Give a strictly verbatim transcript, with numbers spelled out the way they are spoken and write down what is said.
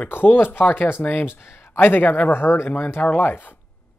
The coolest podcast names I think I've ever heard in my entire life.